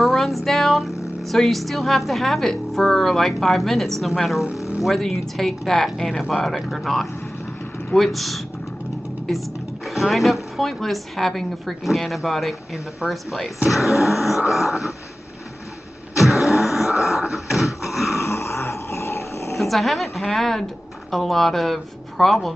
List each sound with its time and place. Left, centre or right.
0.0 s a sound: centre
1.3 s a woman's voice: centre
4.6 s a sound: left
4.8 s a woman's voice: centre
9.8 s a woman's voice: centre
16.2 s music: centre
16.8 s a sound: centre
17.2 s dog: centre
18.1 s dog: left
19.6 s a woman's voice: centre